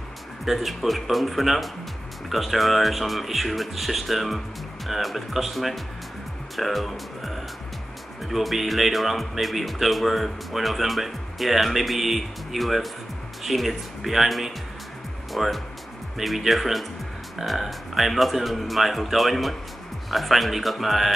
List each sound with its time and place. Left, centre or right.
0.5 s speech: centre